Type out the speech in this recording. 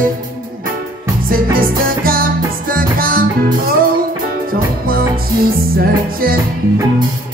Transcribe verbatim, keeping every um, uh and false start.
Said Mister Cop, Mister Cop, oh, don't want you searching.